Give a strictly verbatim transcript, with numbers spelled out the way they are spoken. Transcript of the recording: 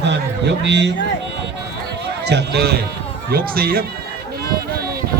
ยกนี้ จัดเลย ยกสี่ครับ